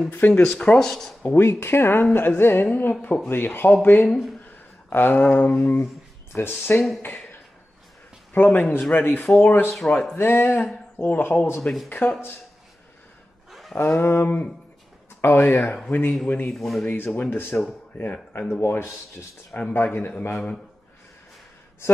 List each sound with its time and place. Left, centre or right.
0.3 s speech: centre
1.2 s speech: left
8.3 s speech: left
11.6 s speech: centre
13.5 s a sound: centre
13.7 s speech: left
16.5 s speech: centre
16.8 s speech: left